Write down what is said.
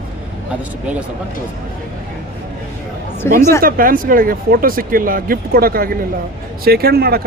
ಆದಷ್ಟು ಬೇಗ ಸ್ವಲ್ಪ ಕ್ಲೋಸ್ ಮಾಡಿ. ಬಂದಂಥ ಫ್ಯಾನ್ಸ್ಗಳಿಗೆ ಫೋಟೋ ಸಿಕ್ಕಿಲ್ಲ, ಗಿಫ್ಟ್ ಕೊಡೋಕ್ಕಾಗಲಿಲ್ಲ, ಶೇಕ್ ಹ್ಯಾಂಡ್ ಮಾಡೋಕೆ.